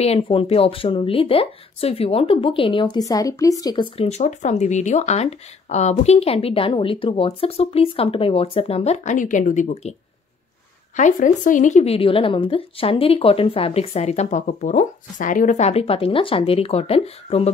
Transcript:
And PhonePe option only there. So if you want to book any of the saree, please take a screenshot from the video, and booking can be done only through WhatsApp. So please come to my WhatsApp number and you can do the booking. Hi friends, so இன்றைக்கி வீடியோவில் நம்ம வந்து Chanderi cotton fabric saree தான் பார்க்க போகிறோம். So சாரியோட fabric பார்த்தீங்கன்னா Chanderi cotton, ரொம்ப